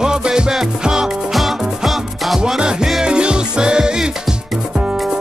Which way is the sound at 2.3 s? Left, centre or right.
Centre.